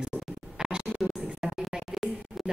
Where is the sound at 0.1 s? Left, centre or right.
Left.